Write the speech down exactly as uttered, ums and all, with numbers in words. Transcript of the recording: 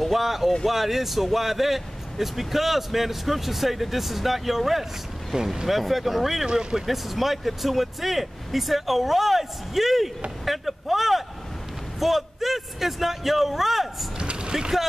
Why or why this or why that? It's because, man, the scriptures say that this is not your rest. Matter of fact, I'm gonna read it real quick. This is Micah two and ten. He said, arise ye and depart, for this is not your rest, because